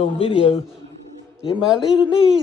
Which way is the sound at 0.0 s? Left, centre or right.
Left.